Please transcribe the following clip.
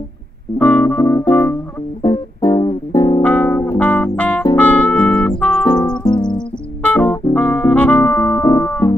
(no speech)